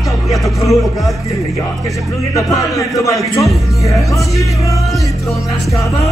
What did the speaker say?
Ja to król Ogarki. Ty wyjątkę, że pluję na palmę, to Majki co? Nie chodzi to nasz kawał.